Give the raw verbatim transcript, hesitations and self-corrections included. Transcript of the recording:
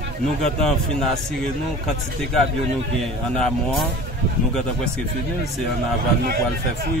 Nou gentan fin asire nou kantite gabyon nou gen an amont, nou gentan preske fini, se an aval nou pral fè fouy.